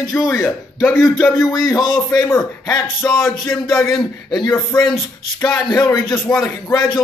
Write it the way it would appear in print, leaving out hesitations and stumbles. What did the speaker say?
Julia, WWE Hall of Famer Hacksaw Jim Duggan, and your friends Scott and Hillary just want to congratulate.